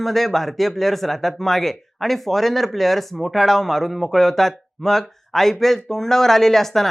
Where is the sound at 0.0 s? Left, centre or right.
Centre.